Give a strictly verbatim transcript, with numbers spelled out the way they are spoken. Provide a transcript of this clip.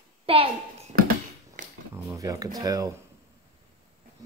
Bent. I don't know if y'all can tell.